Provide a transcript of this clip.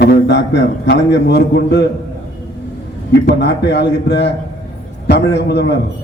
Doctor கலைஞர் முதற்கொண்டு இப்ப நாட்டை ஆளுகின்ற தமிழக முதல்வர்.